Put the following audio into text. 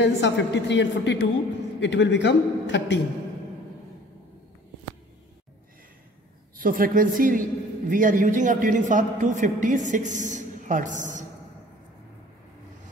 Of 53 and 42, it will become 13. So frequency we are using our tuning fork 256 Hertz.